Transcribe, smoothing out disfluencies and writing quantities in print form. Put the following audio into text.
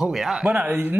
Cuidado. Bueno,